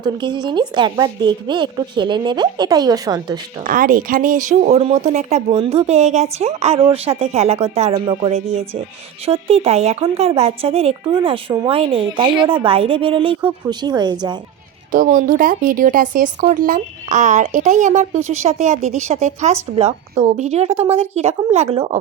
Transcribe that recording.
নতুন কিছু জিনিস একবার দেখবে, একটু খেলে নেবে, এটাই ও সন্তুষ্ট। আর এখানে এসেও ওর মতন একটা বন্ধু পেয়ে গেছে আর ওর সাথে খেলা করতে আরম্ভ করে দিয়েছে। সত্যি তাই, এখনকার বাচ্চাদের একটুও না সময় নেই, তাই ওরা বাইরে বেরোলেই খুব খুশি হয়ে যায়। তো বন্ধুরা, ভিডিওটা শেষ করলাম। আর এটাই আমার পুচুর সাথে আর দিদির সাথে ফার্স্ট ব্লগ। তো ভিডিওটা তোমাদের কীরকম লাগলো?